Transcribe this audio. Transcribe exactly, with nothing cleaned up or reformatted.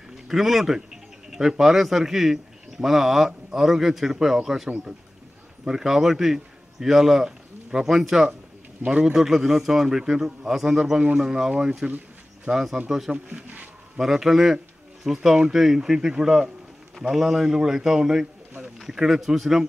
క్రిములు ఉంటాయి. అవి పారేసరికి మన ఆరోగ్యం చెడిపోయే అవకాశం ఉంటుంది. మరి కాబట్టి ఇవాళ ప్రపంచ మరుగుదొడ్ల దినోత్సవాన్ని పెట్టిండ్రు. ఆ సందర్భంగా నన్ను ఆహ్వానించారు, చాలా సంతోషం. మరి అట్లనే చూస్తూ ఉంటే ఇంటింటికి కూడా నల్లా లైన్లు కూడా అవుతూ ఉన్నాయి. ఇక్కడే చూసినాం.